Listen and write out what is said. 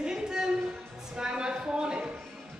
Hinten, zweimal vorne.